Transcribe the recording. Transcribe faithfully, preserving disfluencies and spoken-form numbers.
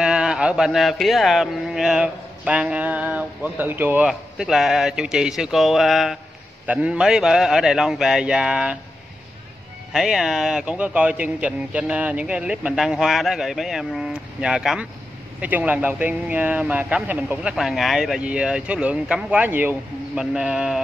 Ở bên phía ban quản tự chùa, tức là trụ trì sư cô Tịnh mới ở Đài Loan về và thấy cũng có coi chương trình trên những cái clip mình đăng hoa đó, rồi mấy em nhờ cắm. Nói chung lần đầu tiên mà cắm thì mình cũng rất là ngại, tại vì số lượng cắm quá nhiều, mình.